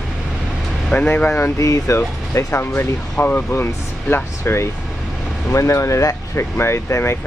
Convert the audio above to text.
When they run on diesel, they sound really horrible and spluttery. And when they're on electric mode, they make